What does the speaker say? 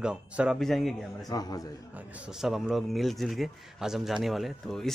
गाँव। सर आप भी जाएंगे क्या हमारे साथ? हाँ हाँ जाएंगे। तो सब हम लोग मिलजुल के आज हम जाने वाले हैं। तो इस।